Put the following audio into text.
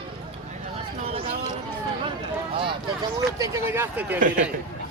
हा, त्याच्यामुळे त्याच्याकडे जास्त कॅमेरा आहे.